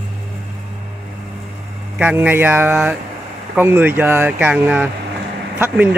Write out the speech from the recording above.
Càng ngày con người giờ càng phát minh.